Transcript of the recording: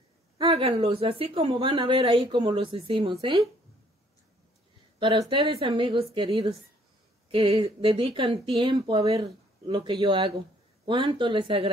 Háganlos, así como van a ver ahí como los hicimos, ¿eh? Para ustedes, amigos queridos, que dedican tiempo a ver lo que yo hago, cuánto les agradezco.